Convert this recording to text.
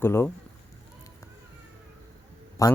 গুলো।